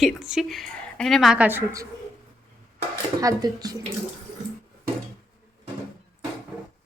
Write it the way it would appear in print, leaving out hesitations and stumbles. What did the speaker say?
দিচ্ছি। এখানে মা কাজ করছে, হাত ধুচ্ছি।